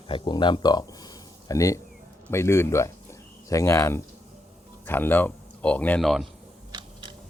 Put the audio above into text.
ไขควงด้ามตอก อันนี้ไม่ลื่นด้วย ใช้งาน ขันแล้วออกแน่นอน